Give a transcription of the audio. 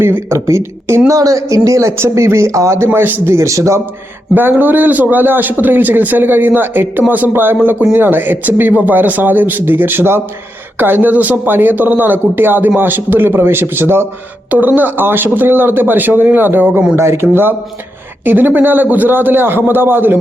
Repeat, ഇന്നാണ് ഇന്ത്യയിൽ HMPV ആദ്യമായി സ്ഥിരീകരിച്ചത്. ബാംഗ്ലൂരുവിൽ സ്വകാര്യ ആശുപത്രിയിൽ ചികിത്സയിൽ കഴിയുന്ന 8 മാസം പ്രായമുള്ള കുഞ്ഞിനാണ് HMPV virus ആദ്യം സ്ഥിരീകരിച്ചത്. കഴിഞ്ഞ ദിവസം പനിയെ തുടർന്നാണ് കുട്ടിയെ ആദ്യം ആശുപത്രിയിൽ പ്രവേശിപ്പിച്ചത്. തുടർന്ന് ആശുപത്രിയിൽ നടത്തിയ പരിശോധനയിലാണ് രോഗമുണ്ടായിരിക്കുന്നത്. ഇതിനു പിന്നാലെ ഗുജറാത്തിലെ അഹമ്മദാബാദിലും